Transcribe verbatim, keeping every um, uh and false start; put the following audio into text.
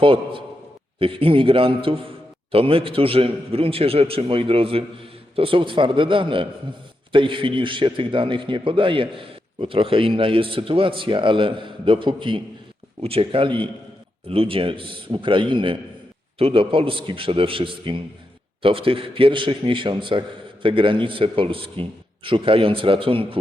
Pod tych imigrantów, to my, którzy w gruncie rzeczy, moi drodzy, to są twarde dane. W tej chwili już się tych danych nie podaje, bo trochę inna jest sytuacja, ale dopóki uciekali ludzie z Ukrainy, tu do Polski przede wszystkim, to w tych pierwszych miesiącach te granice Polski, szukając ratunku,